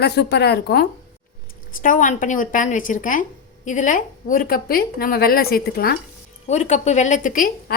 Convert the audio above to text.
நல்லா சூப்பராக இருக்கும். ஸ்டவ் ஆன் பண்ணி ஒரு பேன் வச்சுருக்கேன். இதில் ஒரு கப்பு நம்ம வெல்லம் சேர்த்துக்கலாம். ஒரு கப்பு வெல்லத்துக்கு